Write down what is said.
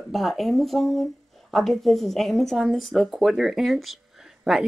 By Amazon. I get this is Amazon. This is a 1/4 inch right.